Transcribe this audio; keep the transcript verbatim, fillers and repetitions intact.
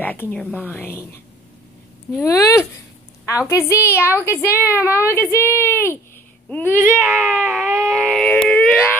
Back in your mind. Alakazam, Alakazam, Alakazam!